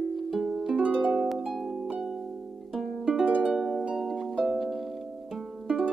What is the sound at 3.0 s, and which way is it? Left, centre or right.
Harp, right.